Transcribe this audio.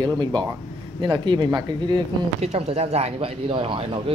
Là mình bỏ. Nên là khi mình mặc cái trong thời gian dài như vậy thì đòi hỏi nó.